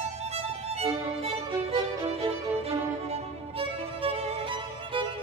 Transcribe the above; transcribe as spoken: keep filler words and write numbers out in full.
(no speech)